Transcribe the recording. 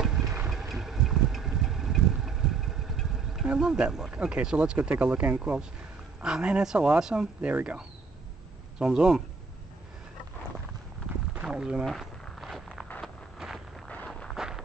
I love that look. Okay, so let's go take a look in close. Oh man, that's so awesome. There we go. Zoom, zoom. I'll zoom out.